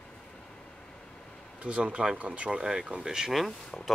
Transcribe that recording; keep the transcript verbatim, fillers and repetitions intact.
Two zone climate control, air conditioning.